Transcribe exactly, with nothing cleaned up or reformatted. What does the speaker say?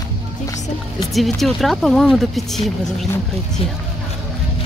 С девяти утра, по-моему, до пяти мы должны пройти.